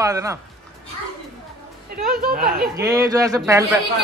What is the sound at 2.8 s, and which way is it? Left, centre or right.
A man's voice, centre.